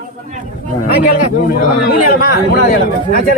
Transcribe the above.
கேளுங்க. மூணு ஏலமா? மூணாவது ஏலம். சரி.